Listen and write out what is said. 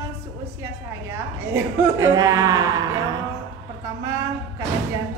Seusia saya. Ya. Yang pertama karena jantung.